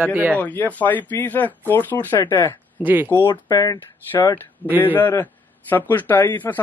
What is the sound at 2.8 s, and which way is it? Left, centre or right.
Speech, right.